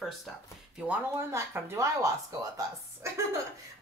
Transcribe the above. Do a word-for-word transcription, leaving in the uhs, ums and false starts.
First step. If you want to learn that, come do ayahuasca with us.